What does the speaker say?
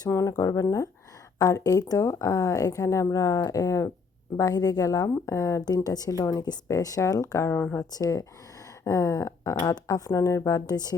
মনে করবেন না। আর এই তো এখানে আমরা বাহিরে গেলাম। দিনটা ছিল অনেক স্পেশাল, কারণ হচ্ছে আফনানের বার্থডে ছিল।